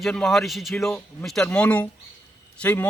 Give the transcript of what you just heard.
একজন মহর্ষি ছিল মিস্টার মনু, সেই।